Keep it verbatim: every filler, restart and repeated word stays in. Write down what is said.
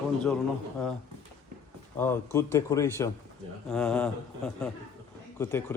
Buongiorno. 아, 아, good decoration. 아, good decoration.